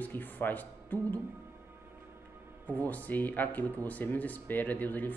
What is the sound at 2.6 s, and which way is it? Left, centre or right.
Speech, centre.